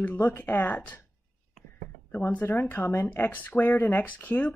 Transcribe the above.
Look at the ones that are in common, x squared and x cubed.